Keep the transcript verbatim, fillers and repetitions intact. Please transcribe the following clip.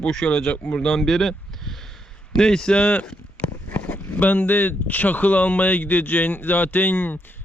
Boşalacak buradan beri. Neyse, ben de çakıl almaya gideceğim. Zaten.